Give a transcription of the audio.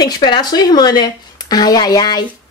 Tem que esperar a sua irmã, né? Ai, ai, ai.